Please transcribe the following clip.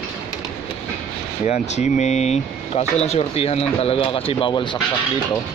Ayan, Chimei. Kaso lang swertihan lang talaga kasi bawal saksak dito.